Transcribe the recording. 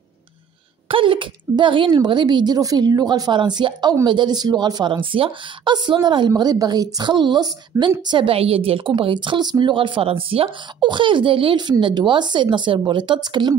قال لك باغيين المغرب يديروا فيه اللغة الفرنسية أو مدارس اللغة الفرنسية. أصلا راه المغرب باغي يتخلص من التبعية ديالكم، باغي يتخلص من اللغة الفرنسية. وخير دليل في الندوة السيد ناصر بوريطه تكلم.